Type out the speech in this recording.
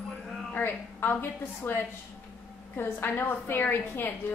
Alright, I'll get the switch, because I know a fairy can't do